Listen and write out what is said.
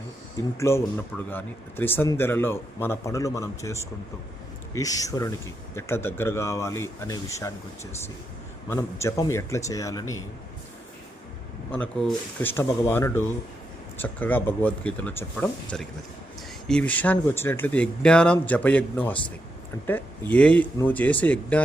ఇంట్లో ఉన్నప్పుడు కానీ త్రిసంధ్యలలో మన పనులు మనం చేసుకుంటూ ఈశ్వరునికి ఎట్లా దగ్గర కావాలి అనే విషయానికి వచ్చేసి మనం జపం ఎట్లా చేయాలని మనకు కృష్ణ భగవానుడు చక్కగా భగవద్గీతలో చెప్పడం జరిగినది. ఈ విషయానికి వచ్చినట్లయితే యజ్ఞానం జపయజ్ఞం వస్తాయి. అంటే నువ్వు చేసే యజ్ఞ.